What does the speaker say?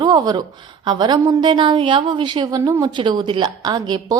ಅವರು. ಅವರ ಮುಂದೆ ನಾನು ಯಾವ ವಿಷಯವನ್ನು ಮುಚ್ಚಿಡುವುದಿಲ್ಲ. ಹಾಗೆ.